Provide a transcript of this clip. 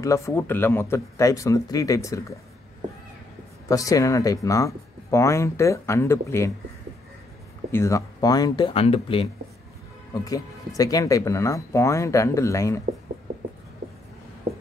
ஃபூட்டில் மொத்த டைப்ஸ் வந்து 3 டைப்ஸ் இருக்குது. ஃபஸ்ட்டு என்னென்ன டைப்னா point and plane. இதுதான் point and plane. Okay, second type என்னென்னா point and line.